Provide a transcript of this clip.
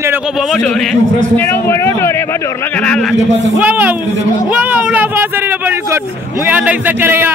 Nee na ko boo ma dooree, nee na ko boo ma dooree ma door la nga naan la. Waaw waaw waaw waaw, l'enfant chéri de Petite Côte mu ngi ànd ak Zakaria.